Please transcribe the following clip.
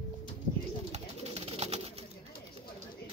¿Quieres ampliar tus estudios profesionales? Fórmate.